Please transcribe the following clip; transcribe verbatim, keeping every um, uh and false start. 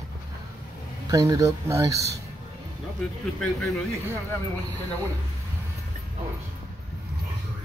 Painted up nice. No, pero.